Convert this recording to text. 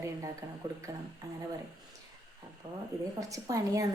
ഉണ്ടാക്കണം, കൊടുക്കണം, അങ്ങനെ പറയും. അപ്പോൾ ഇത് കുറച്ച് പണിയാണ്.